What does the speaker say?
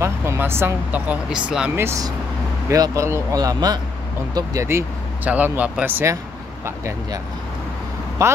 Memasang tokoh Islamis, bila perlu ulama, untuk jadi calon wapresnya Pak Ganjar.